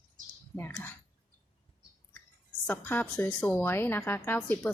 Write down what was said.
เนี่ยค่ะ สภาพสวยๆนะคะ 90%